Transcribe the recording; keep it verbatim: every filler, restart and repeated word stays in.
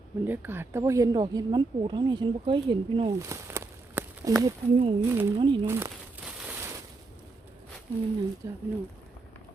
บรรยากาศแต่ว่าเห็นดอกเห็ดมันปูทั้งนี้ฉันบ่เคยเห็นพี่น้อง อันเห็ดพุงอยู่นี่อย่างเนาะนี่เนาะ มันหยังจ้าพี่น้อง